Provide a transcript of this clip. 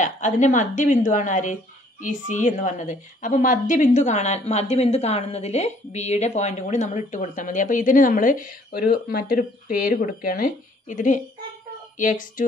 അതിന്റെ മധ്യബിന്ദുവാണ് ആര്? ഈ സി എന്ന് പറഞ്ഞത്. അപ്പോൾ മധ്യബിന്ദു കാണുന്നതിൽ ബിയുടെ പോയിന്റും കൂടി നമ്മൾ ഇട്ട് കൊടുത്താൽ മതി. അപ്പോൾ ഇതിന് നമ്മൾ മറ്റൊരു പേര് കൊടുക്കുകയാണ്. ഇതിന് x2.